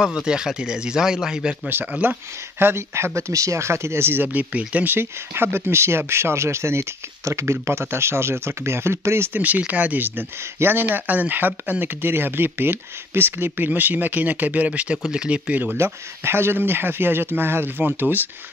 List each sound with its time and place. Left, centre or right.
0.0 s speech: centre
1.7 s speech: right
2.6 s speech: right
4.9 s speech: right
9.3 s speech: right
15.8 s speech: right